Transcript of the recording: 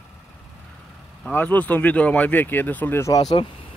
Ați văzut în video mai veche, e destul de joasă.